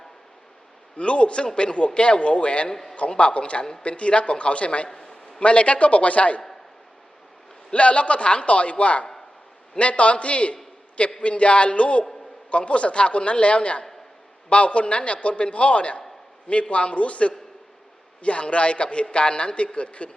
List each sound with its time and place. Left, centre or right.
0.9 s a man's voice: left
7.7 s a man's voice: left